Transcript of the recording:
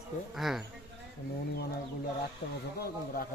হ্যাঁ। কিন্তু উনি মানে গুলো রাখতে বসে তো, কিন্তু রাখা।